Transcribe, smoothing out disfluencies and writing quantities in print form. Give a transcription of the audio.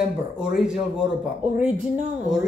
Original water pump. Original.